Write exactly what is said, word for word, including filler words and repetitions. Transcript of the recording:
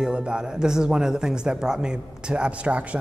About it. This is one of the things that brought me to abstraction.